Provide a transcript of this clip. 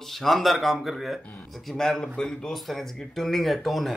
शानदार काम कर रहा है। जकी मैं बोली दोस्त है, जकी ट्यूनिंग है, टोन है।